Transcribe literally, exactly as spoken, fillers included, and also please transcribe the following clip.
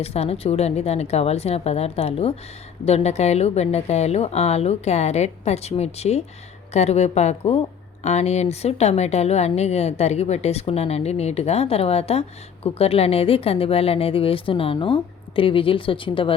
చేస్తాను చూడండి. దానికి కావాల్సిన పదార్థాలు దొండకాయలు, బెండకాయలు, ఆలు, క్యారెట్, పచ్చిమిర్చి, కరివేపాకు, ఆనియన్స్, టమాటాలు అన్నీ తరిగి పెట్టేసుకున్నానండి నీట్గా. తర్వాత కుక్కర్లు అనేది కందిబ్యాలు అనేది వేస్తున్నాను. త్రీ విజిల్స్ వచ్చేంత వరకు.